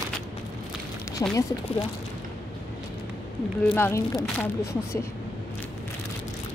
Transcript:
J'aime bien cette couleur. Bleu marine comme ça, bleu foncé.